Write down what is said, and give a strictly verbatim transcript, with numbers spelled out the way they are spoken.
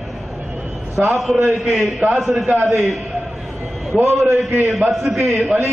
சாப்பிடுறதுக்கு காசு இருக்காது, போகிறதுக்கு பஸ்ஸுக்கு வழி.